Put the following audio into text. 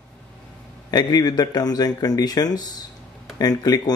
Agree with the terms and conditions and click on